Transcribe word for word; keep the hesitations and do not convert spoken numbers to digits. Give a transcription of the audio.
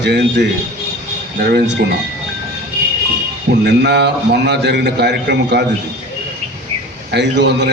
జయంతి నిర్వహించుకున్నాం. ఇప్పుడు నిన్న మొన్న జరిగిన కార్యక్రమం కాదు ఇది. ఐదు వందల.